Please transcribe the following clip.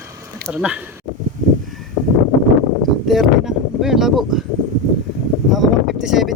Tara na. 2:30 na. Ano ba yun, labo? Naka 157.